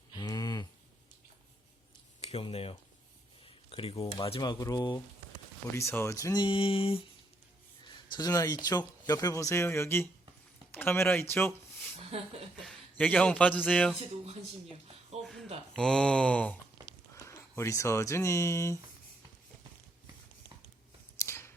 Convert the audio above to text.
귀엽네요. 그리고 마지막으로 우리 서준이. 서준아, 이쪽 옆에 보세요. 여기 카메라 이쪽 여기 한번 봐주세요. 이제 노관심이요. 어, 본다. 오, 우리 서준이.